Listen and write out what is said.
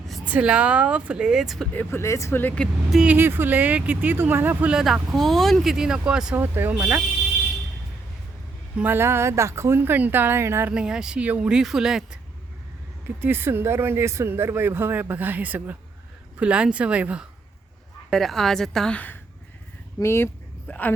चला, फुलेच फुले, फुलेच फुले, कितीही फुले, किती तुम्हाला फुलं दाखवून किती नको असं होतंय हो मला. मला दाखवून कंटाळा येणार नाही अशी एवढी फुलं आहेत. किती सुंदर म्हणजे सुंदर वैभव आहे बघा हे सगळं फुलांचं वैभव. तर आज आता मी.